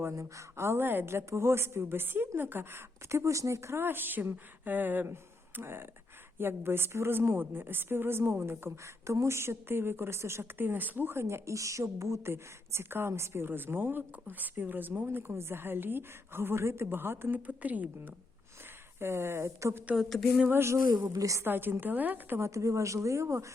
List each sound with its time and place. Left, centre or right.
0.2 s speech: right
17.4 s a woman's voice: right
18.9 s speech: right
20.0 s a sound: centre
20.5 s speech: right
20.7 s a woman's voice: right
21.4 s a woman's voice: right
22.4 s speech: right